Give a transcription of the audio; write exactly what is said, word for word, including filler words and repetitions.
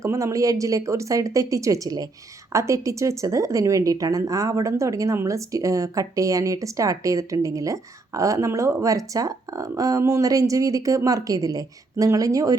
നമ്മൾ ഈ എഡ്ജിലേക്ക് ഒരു സൈഡ് തെറ്റിച്ച് വെച്ചില്ലേ, ആ തെറ്റിച്ച് വെച്ചത് ഇതിന് വേണ്ടിയിട്ടാണ്. ആ അവിടെ നിന്ന് തുടങ്ങി നമ്മൾ കട്ട് ചെയ്യാനായിട്ട് സ്റ്റാർട്ട് ചെയ്തിട്ടുണ്ടെങ്കിൽ നമ്മൾ വരച്ച മൂന്നര ഇഞ്ച് വീതിക്ക് മാർക്ക് ചെയ്തില്ലേ, നിങ്ങളിനി ഒരു.